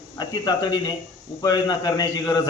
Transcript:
अति तातडीने उपाययोजना करण्याची गरज.